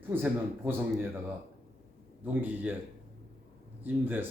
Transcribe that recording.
풍세면 보성리에다가 농기계 임대.